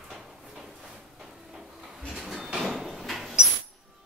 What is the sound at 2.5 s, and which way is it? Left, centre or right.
Drawer open or close, centre.